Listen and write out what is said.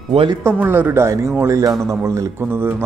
വലിപ്പമുള്ള ഒരു ഡൈനിങ് ഹാളിലാണ് നമ്മൾ നിൽക്കുന്നത്.